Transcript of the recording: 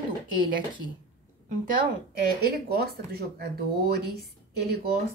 Ele aqui. Então, ele gosta dos jogadores, ele gosta.